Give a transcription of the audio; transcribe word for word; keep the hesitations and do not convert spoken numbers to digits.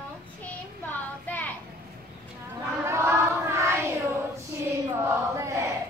深无底。人讲海洋深无底。